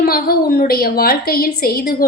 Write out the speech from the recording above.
உன்னுடைய வாழ்க்கையில் செய்து.